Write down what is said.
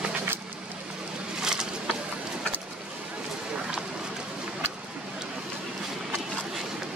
(no speech)